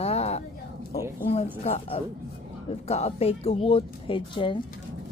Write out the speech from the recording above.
That. And we've got a big wood pigeon.